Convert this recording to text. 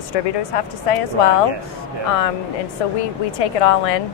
Distributors have to say as well. Yes, yeah. And so we take it all in.